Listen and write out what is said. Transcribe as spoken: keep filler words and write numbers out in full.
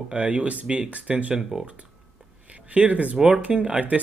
uh, U S B extension board. Here it is working. I tested.